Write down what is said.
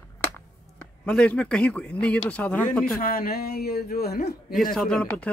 मतलब इसमें कहीं कोई नहीं, ये तो साधारण पत्थर निशान है, ये जो है ना, ये साधारण पत्थर।